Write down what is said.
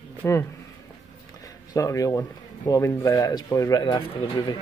It's not a real one. What I mean by that is probably written after the movie.